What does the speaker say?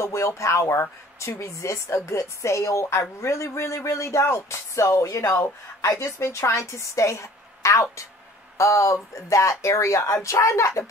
The willpower to resist a good sale. I really, really, really don't. So, you know, I've just been trying to stay out of that area. I'm trying not to